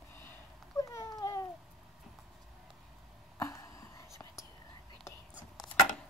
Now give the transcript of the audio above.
There's my two Great Danes.